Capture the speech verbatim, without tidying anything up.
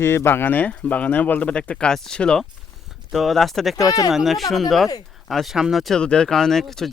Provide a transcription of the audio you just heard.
বাগানে বাগানে বলতে পারে একটা কাজ ছিল। তো রাস্তা দেখতে পাচ্ছেন অনেক সুন্দর, আর সামনে হচ্ছে রোদের কারণে কিছু।